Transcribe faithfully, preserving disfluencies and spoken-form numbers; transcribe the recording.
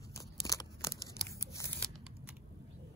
(no speech)